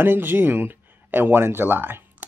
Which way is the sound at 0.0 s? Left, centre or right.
Right.